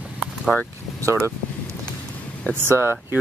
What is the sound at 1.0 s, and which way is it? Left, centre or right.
Speech, right.